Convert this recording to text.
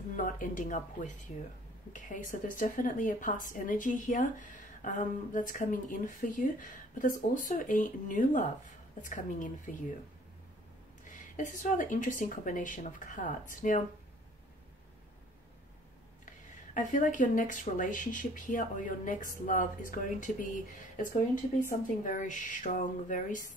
Not ending up with you. Okay, so there's definitely a past energy here that's coming in for you, but there's also a new love that's coming in for you. This is a rather interesting combination of cards. Now, I feel like your next relationship here or your next love is going to be something very strong, very